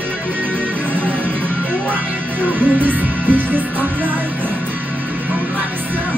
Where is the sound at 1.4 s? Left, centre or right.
Right.